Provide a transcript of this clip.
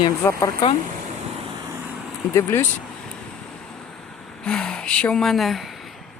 За паркан дивлюсь, що в мене.